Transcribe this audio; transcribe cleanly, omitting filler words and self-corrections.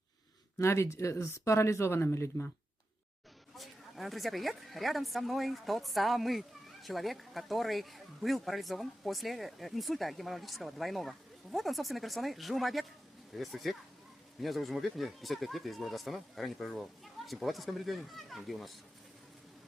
Навіть з паралізованими людьми. Друзья, привет! Рядом со мной тот самый человек, который был парализован после инсульта геморрагического двойного. Вот он, собственной персоной, Жумабек. Приветствую всех. Меня зовут Жумабек, мне 55 лет, я из города Астана. Ранее проживал в Семипалатинском регионе, где у нас.